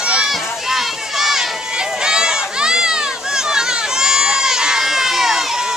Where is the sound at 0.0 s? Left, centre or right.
Centre.